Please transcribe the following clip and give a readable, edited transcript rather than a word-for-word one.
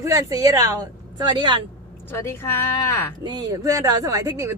เพื่อนซีเรา สวัสดีกัน สวัสดีค่ะ นี่เพื่อนเราสมัยเทคนิค